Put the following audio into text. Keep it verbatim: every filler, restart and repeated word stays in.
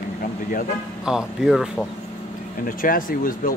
Come together. Oh, beautiful. And the chassis was built.